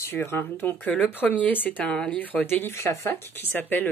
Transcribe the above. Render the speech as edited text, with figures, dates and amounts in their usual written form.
Sûr, hein. Donc le premier, c'est un livre d'Elif Shafak qui s'appelle